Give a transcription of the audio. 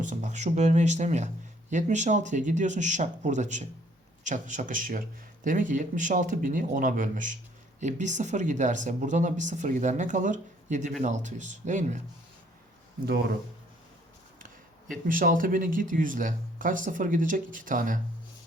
Musun? Bak şu bölme işlemi ya. 76'ya gidiyorsun, şak burada çakışıyor. Demek ki 76.000'i 10'a bölmüş. Bir sıfır giderse buradan da bir sıfır gider, ne kalır? 7600 değil mi? Doğru. 76.000'i git 100'le. Kaç sıfır gidecek? 2 tane.